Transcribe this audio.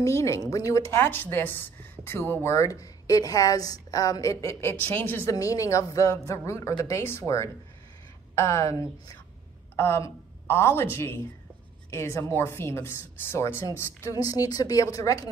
Meaning. When you attach this to a word, it has it changes the meaning of the root or the base word. Ology is a morpheme of sorts, and students need to be able to recognize.